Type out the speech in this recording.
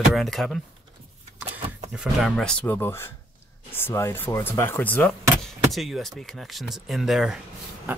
Around the cabin. Your front armrests will both slide forwards and backwards as well. Two USB connections in there.